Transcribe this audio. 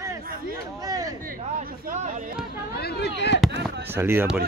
Salida por